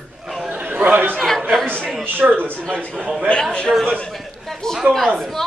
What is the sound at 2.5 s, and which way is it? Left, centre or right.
A man's voice, centre.